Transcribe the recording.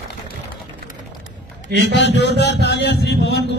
एक बार जोरदार तालियां श्री पवन।